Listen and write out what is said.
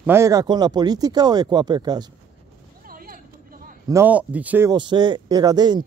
Ma era con la politica o è qua per caso? No, io abito qui davanti. No, dicevo se era dentro.